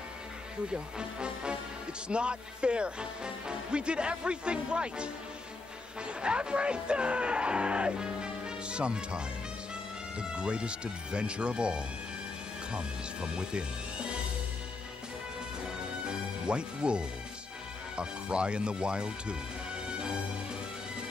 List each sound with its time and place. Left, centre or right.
0.7 s speech: right
16.1 s speech: right